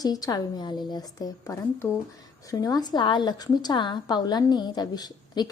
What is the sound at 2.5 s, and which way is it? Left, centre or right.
A woman's voice, left.